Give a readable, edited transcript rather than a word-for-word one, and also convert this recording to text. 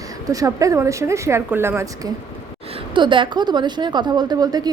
তো সবটাই তোমাদের সঙ্গে শেয়ার করলাম আজকে। তো দেখো, তোমাদের সঙ্গে কথা বলতে বলতে।